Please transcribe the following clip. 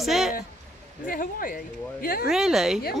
Is it? Is it Hawaii? Hawaii. Yeah. Really? Yeah.